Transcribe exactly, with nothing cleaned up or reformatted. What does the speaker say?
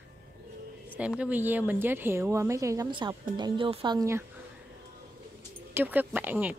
Xem cái video mình giới thiệu mấy cây gấm sọc mình đang vô phân nha. Chúc các bạn ngày.